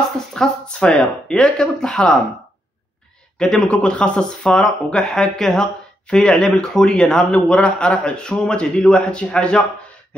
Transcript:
خاص التصفير ياك بنت الحرام. قالت لهم الكوكوط خاصة الصفاره وكاع حكاها فايله على بالكحوليه. نهار الأول راح شومه تهدي لواحد شي حاجة.